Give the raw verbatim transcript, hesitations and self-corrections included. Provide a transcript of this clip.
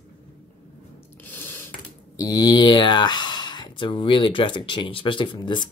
Yeah, it's a really drastic change, especially from this.